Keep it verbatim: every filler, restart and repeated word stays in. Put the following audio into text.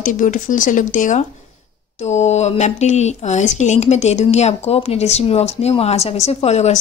ही beautiful से look देगा। तो मैं अपनी इसकी लिंक मैं दे दूँगी आपको अपने डिस्क्रिप्शन बॉक्स में, वहाँ से आप इसे फॉलो कर।